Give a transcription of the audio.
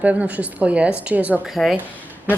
Pewno wszystko jest, czy jest ok. No.